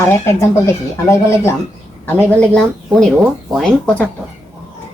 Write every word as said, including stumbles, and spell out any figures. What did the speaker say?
আরো একটা এক্সাম্পল দেখি। আমরা এবার লিখলাম আমরা এবার লিখলাম পনেরো পয়েন্ট পঁচাত্তর।